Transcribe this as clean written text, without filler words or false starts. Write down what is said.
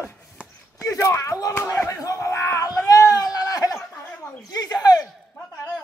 কি আল্লাহ বাবা, আল্লাহ রে আল্লাহ, কি?